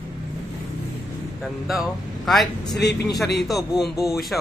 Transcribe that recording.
Ganda oh. Kahit silipin niyo siya rito, buong buo siya.